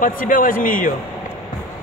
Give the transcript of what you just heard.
Под себя возьми ее.